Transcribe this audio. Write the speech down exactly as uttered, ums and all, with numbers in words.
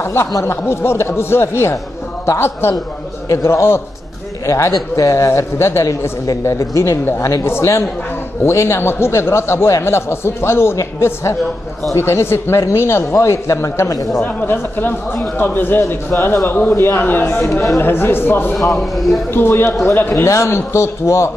الأحمر محبوس برضه حبسوها فيها. تعطل إجراءات اعاده آه، ارتدادها للإس- لل- للدين ال- عن الإسلام، وان مطلوب إجراءات أبوها يعملها في أسيوط، فقالوا نحبسها في كنيسة مارمينا لغاية لما نكمل إجراءات. أحمد، هذا الكلام قيل قبل ذلك، فأنا بقول يعني إن إن هذه الصفحة طويت، ولكن لم تطوى.